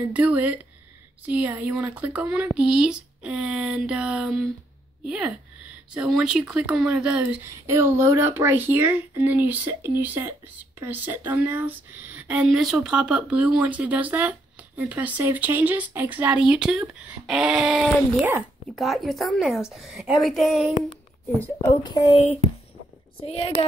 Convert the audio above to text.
Do it. So yeah, you want to click on one of these, and yeah. So once you click on one of those, it'll load up right here, and then you press set thumbnails, and this will pop up blue once it does that, and press save changes, exit out of YouTube, and yeah, you got your thumbnails. Everything is okay. So yeah, guys.